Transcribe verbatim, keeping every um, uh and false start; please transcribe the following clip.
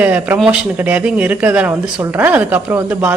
Promotion கிடையாது, இங்கே இருக்கிறத நான் வந்து சொல்கிறேன். அதுக்கப்புறம் வந்து.